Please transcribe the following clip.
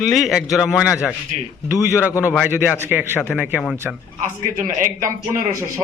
এক জোড়া ময়না যাক, দুই জোড়া কোনো ভাই যদি আজকে একসাথে না কেমন চান? আজকের জন্য একদম 1500।